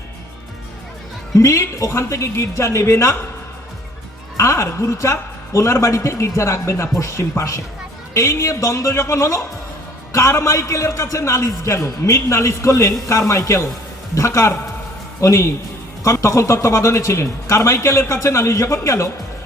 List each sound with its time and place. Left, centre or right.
1.4 s speech: left
4.4 s speech: left